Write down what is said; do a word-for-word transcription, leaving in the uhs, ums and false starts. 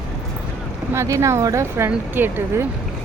மதீனாவோட front gate இது.